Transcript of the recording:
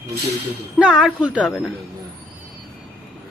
না, আর খুলতে হবে না।